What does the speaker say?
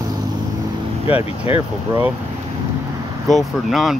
You gotta be careful, bro. Go for non.